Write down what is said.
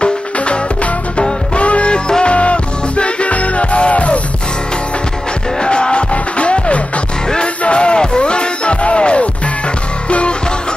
Well, let's talk about it. Police sticking it up. Yeah, yeah. And no, and no.